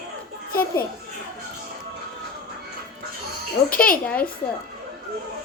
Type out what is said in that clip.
3팩. 오케이, 나이스.